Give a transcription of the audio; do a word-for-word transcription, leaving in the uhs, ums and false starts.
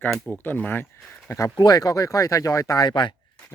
การปลูกต้นไม้นะครับ กล้วยก็ค่อยๆทยอยตายไป